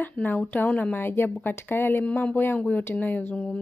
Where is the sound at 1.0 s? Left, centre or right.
Left.